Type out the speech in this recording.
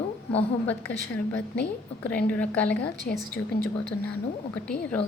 మొహబ్బత్ కా షర్బత్ని ఒక రెండు రకాలుగా చేసి చూపించబోతున్నాను. ఒకటి రోజ్.